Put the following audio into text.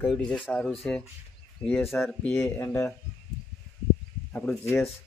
કયું ડીજે સારું છે, વીએસઆર, પીએ એન્ડ આપણું જીએસ.